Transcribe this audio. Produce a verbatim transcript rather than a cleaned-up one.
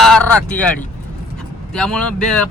राहते गाडी. त्यामुळं बे.